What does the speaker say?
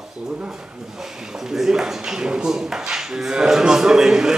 Acolo, da.